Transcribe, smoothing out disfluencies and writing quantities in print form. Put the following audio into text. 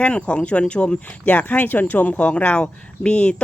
นของชวนชม อยากให้ชวนชมของเรามี